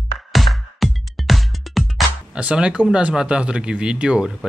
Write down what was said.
Assalamualaikum dan selamat datang ke lagi video daripada